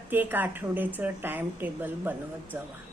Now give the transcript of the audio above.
प्रत्येक आठवड्याचं time table बनवत जावा.